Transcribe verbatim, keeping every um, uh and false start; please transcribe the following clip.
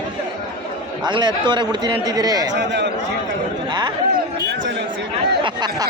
ಆಗಲೇ ಹತ್ತುವರೆಗೆ ಬಿಡ್ತೀನಿ ಅಂತಿದ್ದೀರಿ. ಹಾಂ.